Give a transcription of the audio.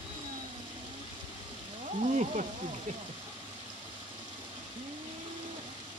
うわ、すげえ。